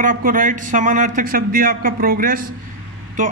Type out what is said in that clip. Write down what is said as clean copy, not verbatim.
आपको राइट समानार्थक शब्द दिया आपका प्रोग्रेस, तो।